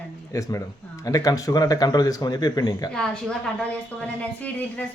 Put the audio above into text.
Yes madam, అంటే sugar అంటే control చేసుకోమని చెప్పి చెప్పిండి ఇంకా. షుగర్ కంట్రోల్ చేసుకోమని, నేను స్వీట్ తింటున్నా.